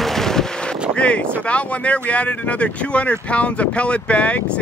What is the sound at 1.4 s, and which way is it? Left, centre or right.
Speech, left.